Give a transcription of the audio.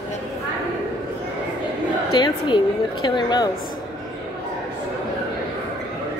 Dancing with killer whales.